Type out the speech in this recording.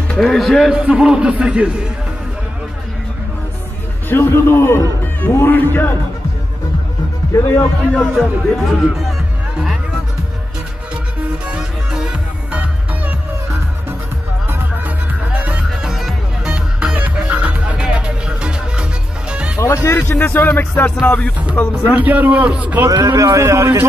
EJ 038. Çılgın Uğur, Uğur Ülker. Gene yaptın yapacağını deli çocuk. Alaşehir için ne söylemek istersin abi YouTube kanalımıza? Ülker Works katkılarınızdan dolayı çok